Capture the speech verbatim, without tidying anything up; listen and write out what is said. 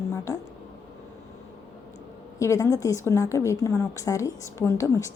అనమాట. ఈ విధంగా తీసుకున్నాక వీటిని మనం ఒకసారి స్పూన్తో మిక్స్.